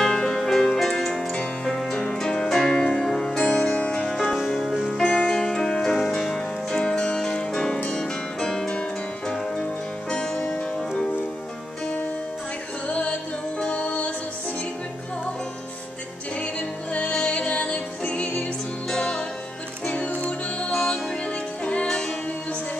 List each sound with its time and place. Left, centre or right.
0.0 s music: centre
1.2 s music: left
1.6 s music: centre
4.5 s music: centre
12.8 s music: left
16.3 s music: left
20.7 s music: centre
21.3 s music: left
21.8 s music: centre